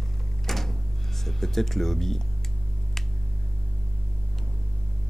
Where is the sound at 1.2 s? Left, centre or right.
Centre.